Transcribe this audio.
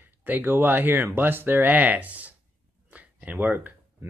They go out here and bust their ass and work.